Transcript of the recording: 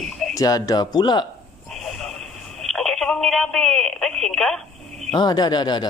Tiada pula. Encik sebelum ni dah ambil vaksin ke? Ah, ada.